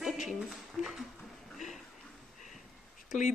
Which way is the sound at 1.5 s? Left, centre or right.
Centre.